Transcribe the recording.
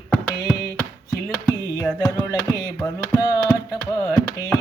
ಸಿಲುಕಿ ಅದರೊಳಗೆ ಬಲು ಕಷ್ಟಪಟ್ಟೆ.